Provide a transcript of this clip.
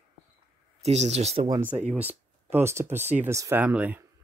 These are just the ones that you were supposed to perceive as family.